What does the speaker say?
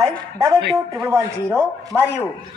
22110 మరియు.